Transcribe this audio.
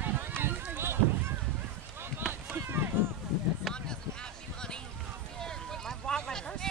Mom doesn't have any money. My purse.